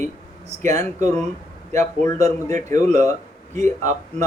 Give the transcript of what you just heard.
Scan करून त्या फोल्डरमध्ये ठेवलं की.